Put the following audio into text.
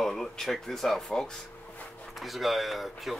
Oh, look, check this out, folks. He's the guy killed.